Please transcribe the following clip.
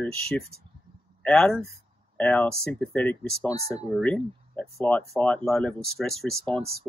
Shift out of our sympathetic response that we were in, that flight, fight, low-level stress response.